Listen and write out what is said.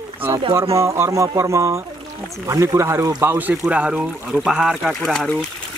पर्म arm पर्म भन्ने कुराहरू, बाउसे कुराहरू, रूपहारका कुराहरू।